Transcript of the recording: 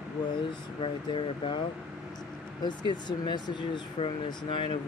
Was right there about. Let's get some messages from this Nine of